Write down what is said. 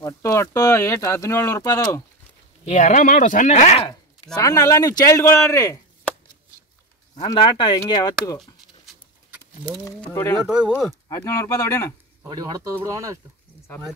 ಒಟ್ಟು ಒಟ್ಟು ಏಟ್ 1700 ರೂಪಾಯಿ ಅದಾವು. ಏ ಆರಾಮ ಮಾಡು ಸಣ್ಣ. ಸಣ್ಣ ಅಲ್ಲ, ನೀವು ಚೈಲ್ಡ್ಗಳಾಡ್ರಿ. ನಂದು ಆಟ ಹೆಂಗೆ ಯಾವತ್ತಿಗೂ. 1700 ರೂಪಾಯಿ ಹೊಡಿಯೋಣ. ಹೊಡಿ ಹೊಡ್ತದ ಬಿಡು ಅಣ್ಣ ಅಷ್ಟು.